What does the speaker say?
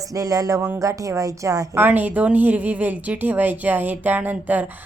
असलेल्या लवंगा ठेवायच्या आहे आणि 2 हिरवी वेलची ठेवायची आहे. त्यानंतर.